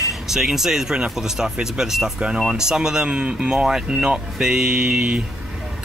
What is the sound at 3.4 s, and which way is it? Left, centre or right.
Speech, centre.